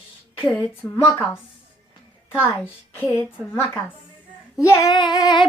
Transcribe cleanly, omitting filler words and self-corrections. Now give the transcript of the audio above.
Kağıt, makas. Taş, kağıt, makas. Yeah!